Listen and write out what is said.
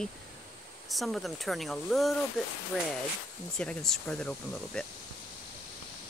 Some of them turning a little bit red. Let me see if I can spread it open a little bit.